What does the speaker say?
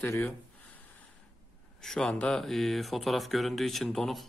Gösteriyor. Şu anda fotoğraf göründüğü için donuk.